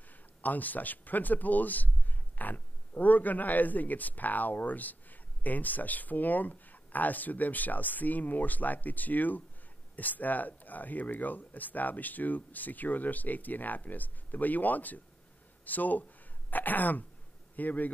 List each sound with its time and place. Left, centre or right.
0.1 s a man's voice: left